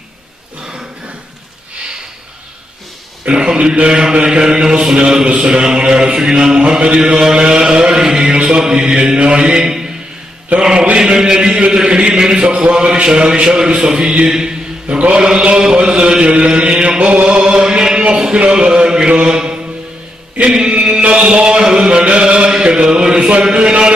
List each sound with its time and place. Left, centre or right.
3.3 s a man's voice: right
8.0 s music: centre
8.4 s a man's voice: centre
14.2 s mantra: centre
15.1 s a man's voice: right
17.0 s chant: right
18.4 s mantra: right
20.5 s chant: right